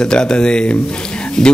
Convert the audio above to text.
Se trata de